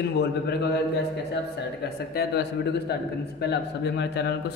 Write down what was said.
Wallpaper को guys कैसे आप सेट कर सकते हैं। तो इस वीडियो को स्टार्ट करने से पहले आप सभी हमारे चैनल को।